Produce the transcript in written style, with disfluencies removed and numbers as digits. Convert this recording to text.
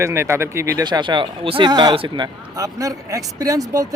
নেই, তাদের কি বিদেশে আসা উচিত বা উচিত না? আপনার এক্সপিরিয়েন্স বলতে।